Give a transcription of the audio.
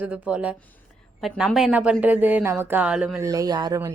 போல். But நம்ம என்ன பண்ணுறது, நமக்கு ஆளும் இல்லை யாரும் இல்லை.